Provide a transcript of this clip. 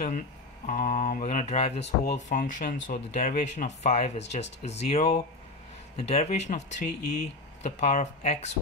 We're going to derive this whole function. So the derivation of 5 is just 0. The derivation of 3e to the power of x